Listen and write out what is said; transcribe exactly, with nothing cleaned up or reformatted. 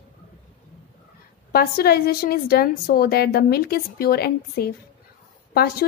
Pasteurization is done so that the milk is pure and safe. Pasteurization.